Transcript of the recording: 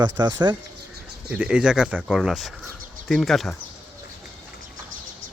রাস্তা আছে। এই জায়গাটা কর্নার 3 কাঠা।